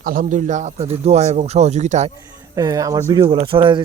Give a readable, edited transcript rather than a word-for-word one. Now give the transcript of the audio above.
আলহামদুলিল্লাহ আপনাদের দোয়া এবং সহযোগিতায় আমার ভিডিওগুলো ছড়াই।